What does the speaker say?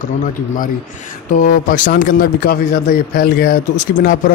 Corona की बीमारी, तो पाकिस्तान के अंदर भी काफ़ी ज़्यादा ये फैल गया है। तो उसकी बिना पर।